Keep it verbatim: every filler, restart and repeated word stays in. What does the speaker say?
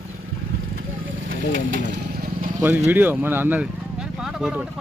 అది వీడియో మన అన్నది ఫోటో.